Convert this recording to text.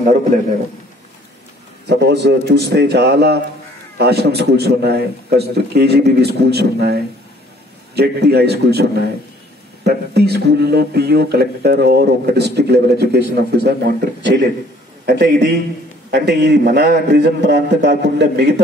నడపలేదు నేను. సపోజ్ చూస్తే చాలా ఆశ్రమ్ స్కూల్స్ ఉన్నాయి, కేజీబీవీ స్కూల్స్ ఉన్నాయి, ZP high schools ఉన్నాయి. ప్రతి స్కూల్లో PO, collector are ఒక district level education officer monitor చేయలేదు. అంటే ఇది మన డివిజన్ ప్రాంతం కాకుండా మిగతా.